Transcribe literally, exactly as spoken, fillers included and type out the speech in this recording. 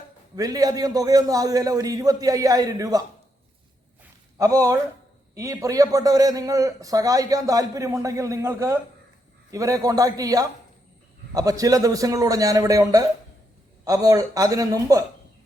വലിയ അധികം തുകയൊന്നും ആകുകയില്ല, ഒരു ഇരുപത്തി അയ്യായിരം രൂപ. അപ്പോൾ ഈ പ്രിയപ്പെട്ടവരെ നിങ്ങൾ സഹായിക്കാൻ താല്പര്യമുണ്ടെങ്കിൽ നിങ്ങൾക്ക് ഇവരെ കോണ്ടാക്ട് ചെയ്യാം. അപ്പോൾ ചില ദിവസങ്ങളിലൂടെ ഞാനിവിടെയുണ്ട്. അപ്പോൾ അതിനു മുമ്പ്.